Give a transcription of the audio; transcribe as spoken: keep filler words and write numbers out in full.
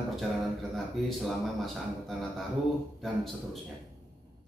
Perjalanan kereta api selama masa angkutan Nataru dan seterusnya.